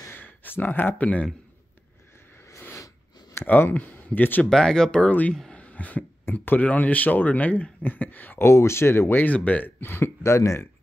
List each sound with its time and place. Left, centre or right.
0.1 s a sound: left
3.4 s speech: left
4.5 s speech: centre; by 8.5 s left
8.5 s speech: left
9.2 s speech: left
9.8 s speech: left
10.2 s speech: left